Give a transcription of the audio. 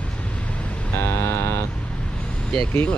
Che kiến.